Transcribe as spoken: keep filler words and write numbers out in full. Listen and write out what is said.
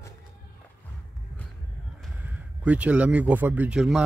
Qui c'è l'amico Fabio Germano.